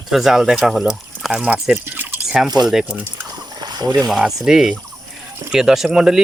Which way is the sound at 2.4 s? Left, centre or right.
Right.